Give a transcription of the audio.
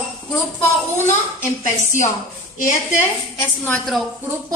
Grupo 1 inspección. Y este es nuestro grupo.